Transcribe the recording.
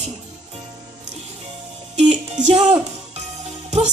І я просто.